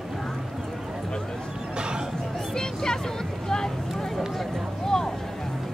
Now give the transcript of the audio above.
Sandcastle with the guy.